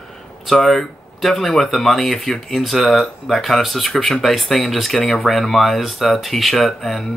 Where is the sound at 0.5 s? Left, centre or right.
Centre.